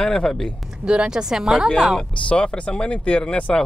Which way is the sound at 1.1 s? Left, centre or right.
Centre.